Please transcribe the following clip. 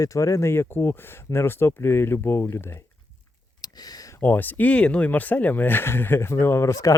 Тварини, яку не розтоплює любов людей. Ось. І, ну, і Марселя ми вам розкажемо.